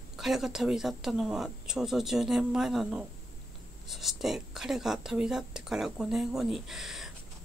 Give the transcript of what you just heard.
彼が旅立ったのはちょうど10年前なの。そして彼が旅立ってから5年後に。